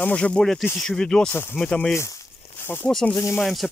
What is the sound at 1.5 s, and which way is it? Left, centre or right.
Speech, centre.